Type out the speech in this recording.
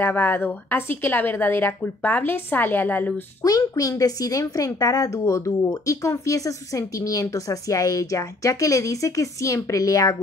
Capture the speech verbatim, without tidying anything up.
Grabado, así que la verdadera culpable sale a la luz. Queen Queen decide enfrentar a Duo Duo y confiesa sus sentimientos hacia ella, ya que le dice que siempre le ha